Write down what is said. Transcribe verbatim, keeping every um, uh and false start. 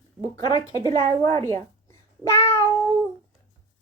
Bu kara kediler var ya. Miau.